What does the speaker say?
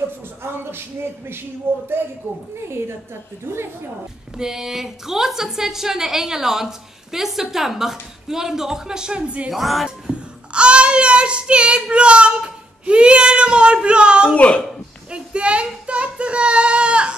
Dat v'r ós anders neet mesjien waore taengegekómme. Nae, dat bedoel ich, jao. Nae, 't rood dat zit sjoen in Engeland. Bis september. Laot 'm dao ouch mer sjoen zitte. Jao. Alles steit blank. Hielemaol blank. Oeh. Ich dink dat d'r